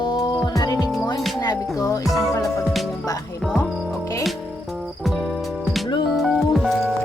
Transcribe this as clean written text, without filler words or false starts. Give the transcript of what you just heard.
Narinig mo yung sinabi ko, isang palapag din yung bahay mo. Okay? Blue.